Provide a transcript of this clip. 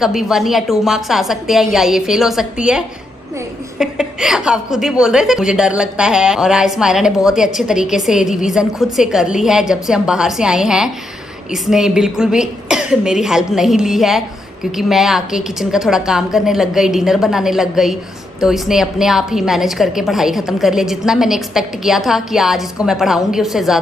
कभी 1 या 2 मार्क्स आ सकते हैं या ये फेल हो सकती है। नहीं। आप खुद ही बोल रहे थे मुझे डर लगता है। और आज समायरा ने बहुत ही अच्छे तरीके से रिवीजन खुद से कर ली है। जब से हम बाहर से आए हैं इसने बिल्कुल भी मेरी हेल्प नहीं ली है, क्योंकि मैं आके किचन का थोड़ा काम करने लग गई, डिनर बनाने लग गई, तो इसने अपने आप ही मैनेज करके पढ़ाई ख़त्म कर ली। जितना मैंने एक्सपेक्ट किया था कि आज इसको मैं पढ़ाऊंगी उससे ज़्यादा।